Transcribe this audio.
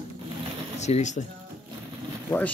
Seriously? What is